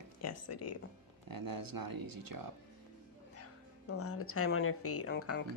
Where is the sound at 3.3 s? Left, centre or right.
Left.